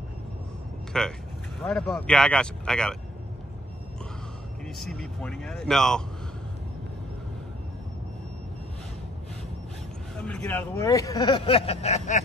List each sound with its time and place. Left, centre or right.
0.9 s speech: centre
4.6 s speech: centre
10.2 s speech: centre; by 12.2 s left